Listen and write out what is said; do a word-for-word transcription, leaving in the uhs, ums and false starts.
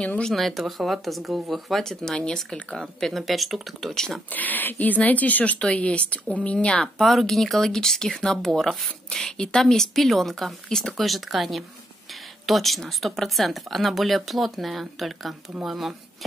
Не нужно этого халата с головой, хватит на несколько, на пять штук так точно. И знаете еще, что есть? У меня пару гинекологических наборов. И там есть пеленка из такой же ткани. Точно, сто процентов. Она более плотная только, по-моему.